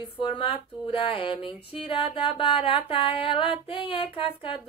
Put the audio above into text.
Formatura é mentira da barata, ela tem é casca.